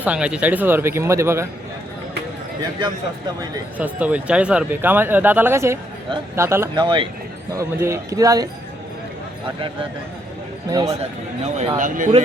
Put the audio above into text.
सांगायची 40,000 रुपये किंमत आहे बघा. एकदम स्वस्त बैल आहे. स्वस्त बैल, 40,000 रुपये. कामा दाताला कसे आहे? हा? दाताला? नऊ आहे. म्हणजे किती दात आहे? आठ आठ दात आहे. नाही. नऊ दात आहे, नऊ आहे. लागले. हा, पुरे.